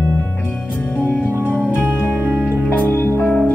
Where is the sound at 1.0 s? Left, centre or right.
Left.